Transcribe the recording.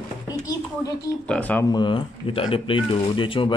Dia tipu, dia tipu. Tak sama. Dia tak ada Play-Doh. Dia cuma